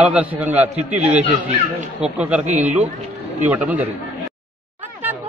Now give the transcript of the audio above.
పారదర్శకంగా చిట్టీలు వేసేసి ఒక్కొక్కరికి ఇండ్లు ఇవ్వటం జరిగింది.